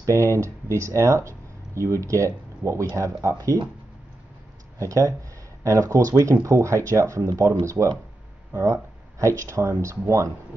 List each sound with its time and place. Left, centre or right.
0.0 s speech: right
4.7 s speech: right
9.2 s speech: right